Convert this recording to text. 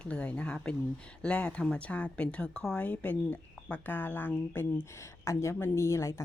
เลยนะคะ เป็นแร่ธรรมชาติ เป็น turquoise เป็นปะการัง เป็นอัญมณีอะไรต